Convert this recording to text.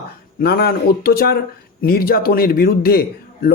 নানান অত্যাচার নির্যাতনের বিরুদ্ধে।